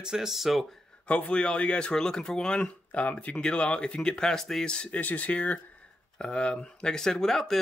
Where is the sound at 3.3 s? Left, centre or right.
Centre.